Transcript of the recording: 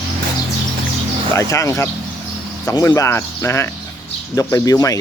สายช่างครับ 20,000 บาทนะฮะ ยกไปบิ้วใหม่